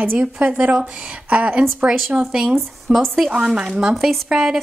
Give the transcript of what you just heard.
I do put little inspirational things mostly on my monthly spread.